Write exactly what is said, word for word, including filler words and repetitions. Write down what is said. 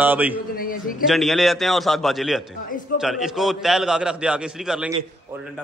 हाँ भाई। जरूरत नहीं है, ठीक है। झंडियाँ ले आते हैं और साथ बाजे ले आते हैं। हाँ, इसको चल, इसको तह लगा के रख दे, आगे इस्त्री कर लेंगे और डंडा।